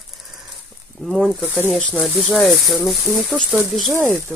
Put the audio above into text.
Монька, конечно, обижается. Ну, не то, что обижает.